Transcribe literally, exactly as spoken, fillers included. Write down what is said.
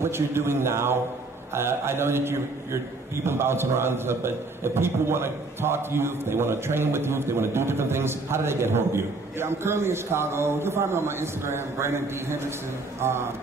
What you're doing now, uh, I know that you're, you're, you've been bouncing around, but if people want to talk to you, if they want to train with you, if they want to do different things, how do they get hold of you? Yeah, I'm currently in Chicago. You can find me on my Instagram, Brandon D. Hendrickson. Um,